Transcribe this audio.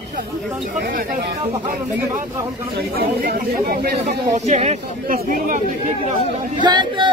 संसद की सदस्यता बहाल होने के बाद राहुल गांधी पहुंचे हैं। तस्वीरों में आप देखिए कि राहुल गांधी।